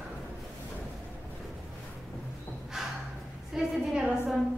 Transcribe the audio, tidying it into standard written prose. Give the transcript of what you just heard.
Celeste tiene razón.